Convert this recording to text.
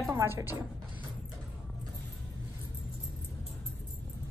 Watch her too.